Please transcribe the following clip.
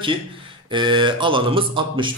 Ki alanımız 60.